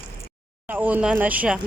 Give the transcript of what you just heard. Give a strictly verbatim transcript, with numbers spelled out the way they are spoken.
Nauna na siya.